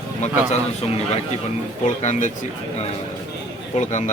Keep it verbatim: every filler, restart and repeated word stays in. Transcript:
मकाचा अजून सोंगणी बाकी, पण पोळ कांद्याची अं, पोळ कांदा.